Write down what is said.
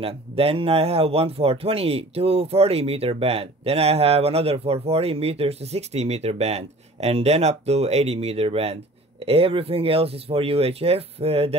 Then I have one for 20 to 40 meter band. Then I have another for 40 meters to 60 meter band, and then up to 80 meter band. Everything else is for UHF.